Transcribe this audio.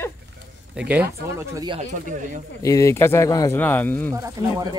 ¿De qué? Al sol, 8 días al sol, dice el señor. ¿Y de qué hace con eso? Nada.